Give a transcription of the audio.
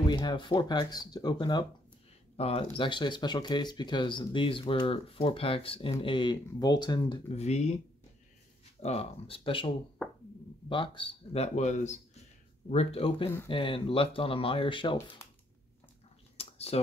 We have 4 packs to open up. It's actually a special case because these were 4 packs in a Boltund V special box that was ripped open and left on a Meijer shelf. So